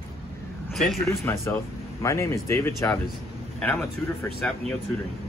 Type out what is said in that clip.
To introduce myself, my name is David Chavez, and I'm a tutor for Sapneil Tutoring.